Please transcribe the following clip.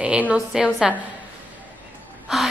No sé, o sea.